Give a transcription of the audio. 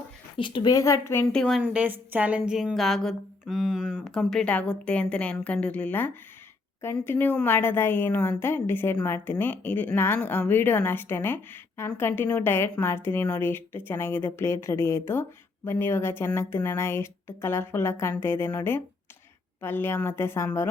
ಇಷ್ಟು ಬೇಗ 21 days challenging complete ಆಗುತ್ತೆ ಅಂತಲೇ ಅಂದ್ಕೊಂಡಿರಲಿಲ್ಲ. ಕಂಟಿನ್ಯೂ ಮಾಡೋದಾ ಏನು ಅಂತ ಡಿಸೈಡ್ ಮಾಡ್ತೀನಿ. ಇಲ್ಲಿ ನಾನು ವೀಡಿಯೋನ ಅಷ್ಟೇ, ನಾನು ಕಂಟಿನ್ಯೂ ಡಯಟ್ ಮಾಡ್ತೀನಿ. ನೋಡಿ ಎಷ್ಟು ಚೆನ್ನಾಗಿದೆ, ಪ್ಲೇಟ್ ರೆಡಿ ಆಯಿತು. ಬನ್ನಿ ಇವಾಗ ಚೆನ್ನಾಗಿ ತಿನ್ನೋಣ. ಎಷ್ಟು ಕಲರ್ಫುಲ್ಲಾಗಿ ಕಾಣ್ತಾಯಿದೆ ನೋಡಿ ಪಲ್ಯ ಮತ್ತು ಸಾಂಬಾರು.